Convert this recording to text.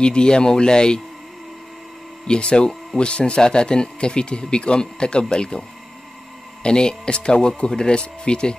يا مولاي፣ ይህ ሰው ውስን ሰዓታትን ከፊትህ ቢቆም ተቀበልከው። እኔ እስካወቅኩህ ድረስ ፊትህ።